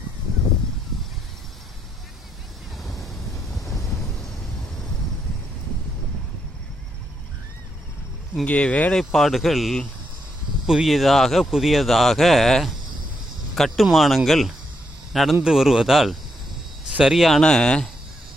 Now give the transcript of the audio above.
இங்கே வேலைப்பாடுகள் புதியதாக புதியதாக கட்டுமானங்கள் நடந்து வருவதால் சரியான.